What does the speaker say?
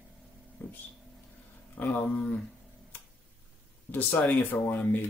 Oops. Deciding if I want to